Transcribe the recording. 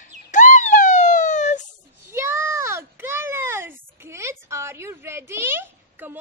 Colors! Yeah, colors! Kids, are you ready? Come